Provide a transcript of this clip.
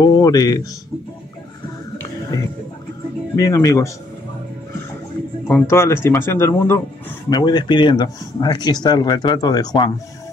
Bien amigos, con toda la estimación del mundo me voy despidiendo. Aquí está el retrato de Juan.